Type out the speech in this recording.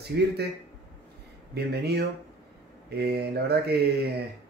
Recibirte. Bienvenido. La verdad que